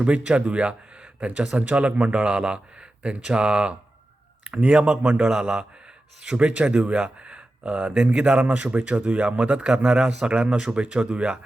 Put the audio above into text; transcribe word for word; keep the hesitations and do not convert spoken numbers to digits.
शुभेच्छा देऊया. त्यांच्या संचालक मंडळाला, त्यांच्या नियामक मंडळाला शुभेच्छा देऊया. देणगीदारांना शुभेच्छा देऊया. मदत करणाऱ्या सगळ्यांना शुभेच्छा देऊया.